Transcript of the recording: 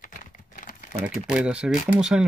Para que pueda servir. ¿Cómo saben?